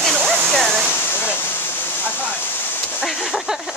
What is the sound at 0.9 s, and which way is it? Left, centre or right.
Speech, left.